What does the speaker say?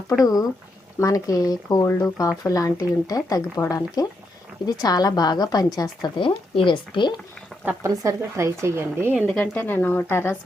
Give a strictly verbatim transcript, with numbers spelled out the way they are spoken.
అప్పుడు మనకి cold, cough లాంటివి ఉంటే తగ్గిపోవడానికి ఇది చాలా బాగా పనిచేస్తుంది. ఈ రెసిపీ తప్పనిసరిగా ట్రై చేయండి. ఎందుకంటే నేను టెర్రస్.